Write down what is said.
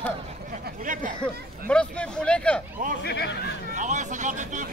Мръсно и полека!